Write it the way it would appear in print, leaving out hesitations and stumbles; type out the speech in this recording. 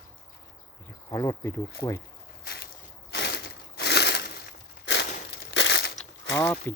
ขอรถไปดูกล้วย ขอไป